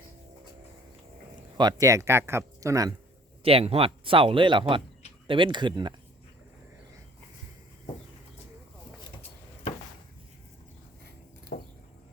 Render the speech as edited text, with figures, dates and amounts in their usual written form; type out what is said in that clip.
ฮอดแจ้งกักครับตัวนั้น แจ้งฮอดเช้าเลยล่ะ ฮอดตะเว็นขึ้นน่ะ